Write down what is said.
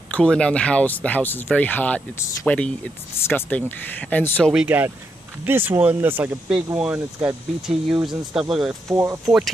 Cooling down the house. The house is very hot. It's sweaty. It's disgusting. And so we got this one that's like a big one. It's got BTUs and stuff. Look at it, 14.